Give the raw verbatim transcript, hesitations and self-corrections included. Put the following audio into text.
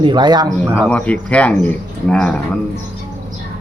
อีกหลายอย่างนะครับ เอามาพลิกแพลงอีกนะมัน